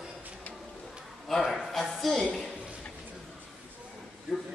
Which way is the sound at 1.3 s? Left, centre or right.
Centre.